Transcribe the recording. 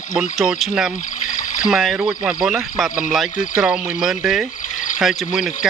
បុណ្យចូលឆ្នាំខ្មែររួចបងប្អូនណាបាទតម្លៃគឺក្រោម10000ទេហើយជាមួយនឹង។